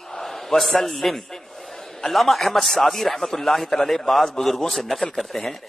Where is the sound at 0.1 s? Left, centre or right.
Centre.